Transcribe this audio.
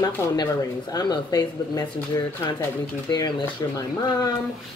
My phone never rings. I'm a Facebook Messenger. Contact me through there unless you're my mom.